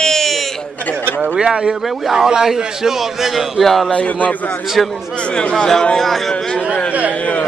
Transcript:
Like that, right? We out here, man. We all out here chilling. We all out here, motherfucking chilling.